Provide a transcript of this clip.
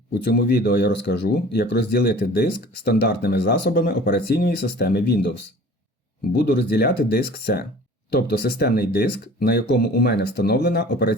У цьому відео я розкажу, як розділити диск стандартними засобами операційної системи Windows. Буду розділяти диск C, тобто системний диск, на якому у мене встановлена операційна